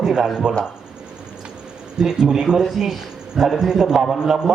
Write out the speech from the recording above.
আসবো না। তুই চুরি করেছিস, তাহলে তুই তোর বাবার নাম।